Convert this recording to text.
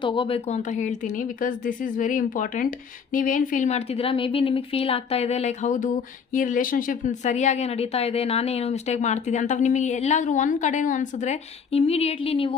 ತಗೋಬೇಕು ಅಂತ ಹೇಳ್ತೀನಿ, because this is very important. ನೀವೇನು ಫೀಲ್ ಮಾಡ್ತಿದ್ದೀರಾ, ಮೇ ಬಿ ನಿಮಗೆ ಫೀಲ್ ಆಗ್ತಾ ಇದೆ ಲೈಕ್ ಹೌದು ಈ ರಿಲೇಷನ್ಶಿಪ್ ಸರಿಯಾಗಿ ನಡೀತಾ ಇದೆ, ನಾನೇ ಏನೋ ಮಿಸ್ಟೇಕ್ ಮಾಡ್ತಿದ್ದೆ ಅಂತ ನಿಮಗೆ ಎಲ್ಲಾದರೂ ಒಂದು ಕಡೆನೂ ಅನಿಸಿದ್ರೆ ಇಮಿಡಿಯೇಟ್ಲಿ ನೀವು.